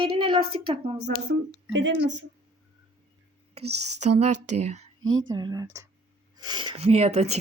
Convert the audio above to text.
Eline lastik takmamız lazım. Beden nasıl? Kız standart diyor. İyidir herhalde. Mia da.